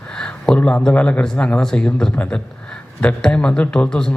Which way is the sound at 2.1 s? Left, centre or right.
Centre.